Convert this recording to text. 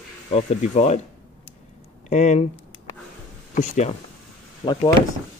of the divide and push down. Likewise.